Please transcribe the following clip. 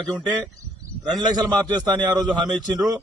ఉంటే 2 లక్షలు మాఫ్ చేస్తా అని ఆ రోజు హామీ ఇచ్చిండ్రు.